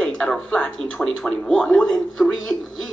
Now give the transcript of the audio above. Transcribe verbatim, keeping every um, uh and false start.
At her flat in twenty twenty-one, more than three years.